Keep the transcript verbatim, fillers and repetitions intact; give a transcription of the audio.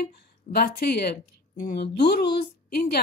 و طی دو روز این.